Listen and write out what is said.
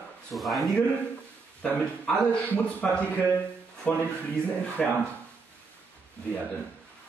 zu reinigen, damit alle Schmutzpartikel von den Fliesen entfernt werden.